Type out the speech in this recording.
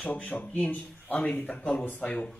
Sok-sok kincs, amit itt a kalózhajók.